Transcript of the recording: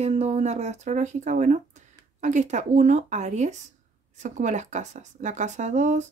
Una rueda astrológica, bueno, aquí está 1, Aries, son como las casas. La casa 2,